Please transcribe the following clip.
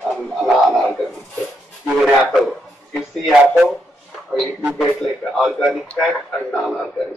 and non-organic. Even apple, if you see apple, you get like organic fat and non-organic.